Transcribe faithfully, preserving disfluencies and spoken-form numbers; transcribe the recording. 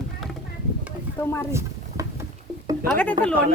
तो मारी. अगं, त्याचं लोण.